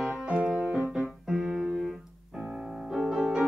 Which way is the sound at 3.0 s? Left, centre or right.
Centre.